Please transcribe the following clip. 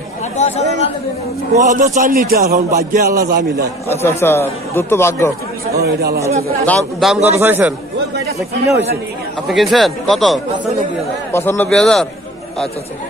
কত 4 লিটার এখন ভাগ্যে আল্লাহ যা মিলায়। আচ্ছা আচ্ছা, দুধ তো ভাগ্য। দাম কত চাইছেন? কিনা হয়েছে। আপনি কিনছেন কত? 95,000। আচ্ছা আচ্ছা।